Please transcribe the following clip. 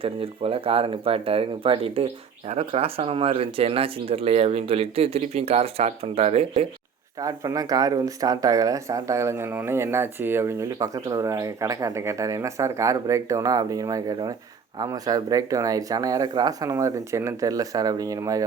தெரிஞ்சிருக்கு போல். காரை நிப்பாட்டாரு. நிப்பாட்டிட்டு யாரோ கிராஸ் ஆன மாதிரி இருந்துச்சு, என்னாச்சுன்னு தெரியலையே அப்படின்னு சொல்லிட்டு திருப்பியும் காரை ஸ்டார்ட் பண்ணுறாரு. ஸ்டார்ட் பண்ணால் கார் வந்து ஸ்டார்ட் ஆகலை. ஸ்டார்ட் ஆகலைன்னு சொன்னோடனே என்னாச்சு அப்படின்னு சொல்லி பக்கத்தில் ஒரு கடைக்கார்ட்ட கேட்டார். என்ன sir car break டவுனா அப்படிங்கிற மாதிரி கேட்டோடனே, ஆமாம் sir break down ஆயிடுச்சு, ஆனால் யாரோ கிராஸ் ஆன மாதிரி இருந்துச்சு, என்னன்னு தெரில சார் அப்படிங்கிற மாதிரி.